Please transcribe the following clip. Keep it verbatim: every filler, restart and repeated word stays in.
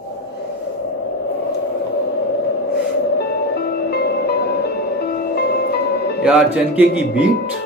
यार चनके की बीट।